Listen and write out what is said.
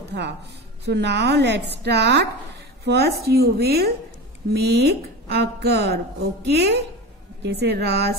Tha. So now let's start. First you will make a curve, okay? जैसे रा।